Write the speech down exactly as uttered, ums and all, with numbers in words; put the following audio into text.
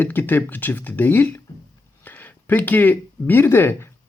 Etki tepki çifti değil. Peki bir de